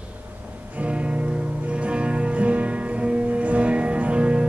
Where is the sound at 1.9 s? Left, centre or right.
Right.